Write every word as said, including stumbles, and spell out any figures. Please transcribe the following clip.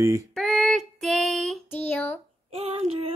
Birthday. Deal. Andrew.